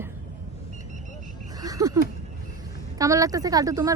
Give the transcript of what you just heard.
কেমন লাগতেছে কালটু তোমার?